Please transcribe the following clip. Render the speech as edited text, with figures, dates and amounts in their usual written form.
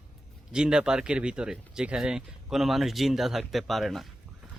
জিন্দা পার্কের ভিতরে, যেখানে কোনো মানুষ জিন্দা থাকতে পারে না।